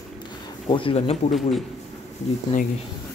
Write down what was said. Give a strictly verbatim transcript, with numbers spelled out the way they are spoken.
कोशिश करनी है पूरी पूरी जीतने की।